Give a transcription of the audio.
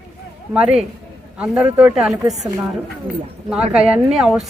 మరి అందరితోటి అనిపిస్తున్నారు. నాకు అవన్నీ అవసరం.